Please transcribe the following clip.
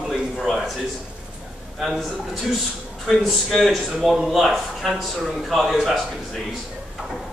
Varieties. And there's the two twin scourges of modern life, cancer and cardiovascular disease.